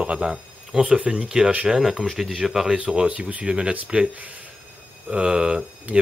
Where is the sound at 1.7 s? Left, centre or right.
Centre.